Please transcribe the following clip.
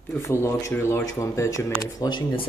Beautiful luxury large one bedroom in Flushing. This